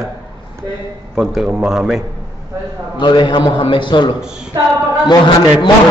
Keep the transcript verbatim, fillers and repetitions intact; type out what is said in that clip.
Ponte con Mohamed. No deja a Mohamed solo. Mohamed.